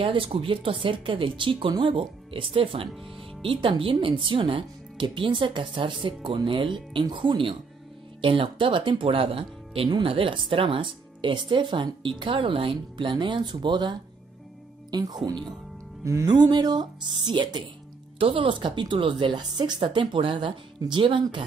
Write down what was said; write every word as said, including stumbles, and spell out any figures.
Ha descubierto acerca del chico nuevo, Stefan, y también menciona que piensa casarse con él en junio. En la octava temporada, en una de las tramas, Stefan y Caroline planean su boda en junio. Número siete. Todos los capítulos de la sexta temporada llevan